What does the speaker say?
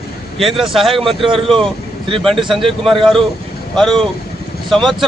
కేంద్ర సహాయక మంత్రివర్యులు శ్రీ బండి సంజయ్ కుమార్ గారు వారు సంవత్సరం.